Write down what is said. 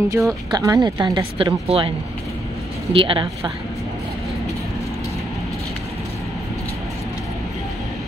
Tunjuk kat mana tandas perempuan di Arafah.